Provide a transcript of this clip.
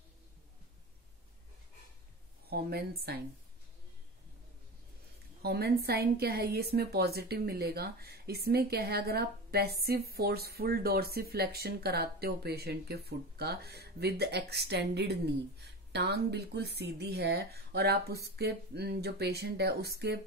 Homan sign. Homan sign क्या है, ये इसमें पॉजिटिव मिलेगा। इसमें क्या है, अगर आप passive forceful dorsiflexion कराते हो पेशेंट के फुट का विद एक्सटेंडेड नी, टांग बिल्कुल सीधी है और आप उसके जो पेशेंट है उसके